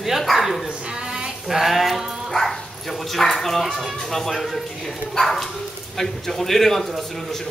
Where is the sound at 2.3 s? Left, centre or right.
Centre.